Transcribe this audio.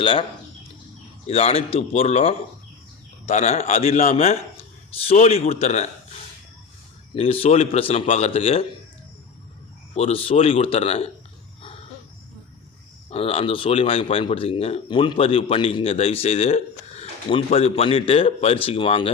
இது அனைத்து பொருளும் தரேன். அது இல்லாமல் சோழி கொடுத்துட்றேன். நீங்கள் சோழி பிரச்சனை பார்க்குறதுக்கு ஒரு சோழி கொடுத்துட்றேன். அந்த சோழி வாங்கி பயன்படுத்திக்கங்க. முன்பதிவு பண்ணிக்கோங்க. தயவுசெய்து முன்பதிவு பண்ணிவிட்டு பயிற்சிக்கு வாங்க.